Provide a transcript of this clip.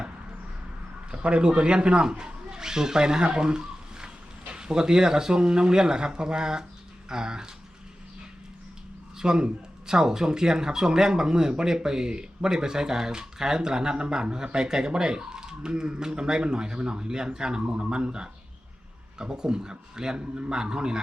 ก็พอได้ลูกไปเรียนพี่น้อง สู้ไปนะครับผม ปกติแล้วก็ส่งโรงเรียนแหละครับ เพราะว่า ช่วงเช้าช่วงเที่ยงครับช่วงแลงบางมื้อบ่ได้ไปไสก็ขายตลาดนัดนำบ้านนะครับไปไกลก็บ่ได้ มันกำไรมันน้อยครับพี่น้องเรียนค่าน้ำมันก็บ่คุ้มครับเรียนนำบ้านเฮานี่ล่ะ